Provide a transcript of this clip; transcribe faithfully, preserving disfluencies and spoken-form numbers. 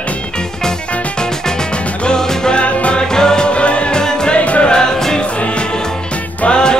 I'm gonna grab my girlfriend and take her out to sea. Fly.